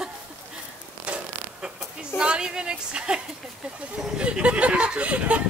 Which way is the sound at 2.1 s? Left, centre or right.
Centre.